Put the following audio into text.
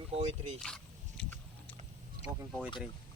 Poetry. Spoken poetry.